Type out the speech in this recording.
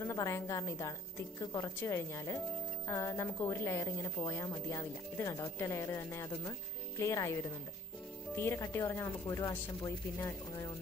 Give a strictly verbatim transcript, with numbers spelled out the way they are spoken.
എന്ന് പറയാൻ കാരണം ഇതാണ്, തിക്ക് കുറച്ച് കഴിഞ്ഞാൽ നമുക്ക് ഒരു ലെയർ ഇങ്ങനെ പോയാൽ മതിയാവില്ല. ഇത് കണ്ടോ, ഒറ്റ ലെയർ തന്നെ അതൊന്ന് ക്ലിയർ ആയി വരുന്നുണ്ട്. തീരെ കട്ടി കുറഞ്ഞാൽ നമുക്ക് ഒരു പ്രാവശ്യം പോയി പിന്നെ.